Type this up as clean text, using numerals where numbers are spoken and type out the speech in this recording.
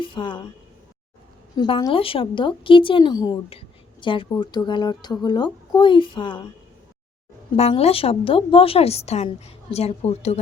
ফা। বাংলা শব্দ kitchen hood, যার পর্তুগাল অর্থ হলো কৈফা। বাংলা শব্দ বসার স্থান, যার পর্তুগাল।